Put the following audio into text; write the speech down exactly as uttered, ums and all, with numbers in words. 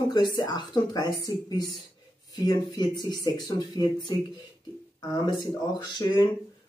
Größe achtunddreißig bis vierundvierzig, sechsundvierzig. Die Arme sind auch schön.